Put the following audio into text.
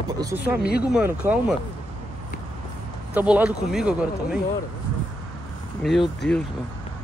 Eu sou seu amigo, mano, calma. Tá bolado comigo agora também? Meu Deus, mano.